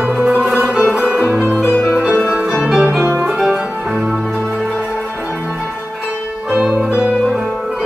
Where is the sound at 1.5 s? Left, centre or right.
Left.